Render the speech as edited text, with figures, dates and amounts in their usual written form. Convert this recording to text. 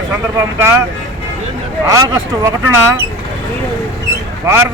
సందర్భంగా ఆగస్టు 1న భారత.